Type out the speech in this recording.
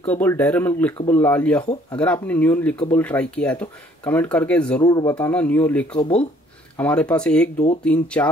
लिकेबल dairy milk lickable ला लिया हो। अगर आपने न्यू लिकेबल ट्राई किया है तो कमेंट करके ज़रूर बताना। न्यू लिकेबल हमारे पास 1 2 3 4।